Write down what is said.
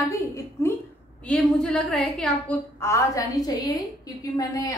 आ गई इतनी, ये मुझे लग रहा है कि आपको आ जानी चाहिए, क्योंकि मैंने